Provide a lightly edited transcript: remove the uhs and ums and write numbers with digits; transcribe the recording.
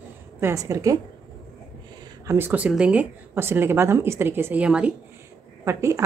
तो ऐसे करके हम इसको सिल देंगे और सिलने के बाद हम इस तरीके से ये हमारी पट्टी।